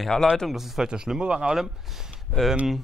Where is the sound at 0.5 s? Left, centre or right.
Centre.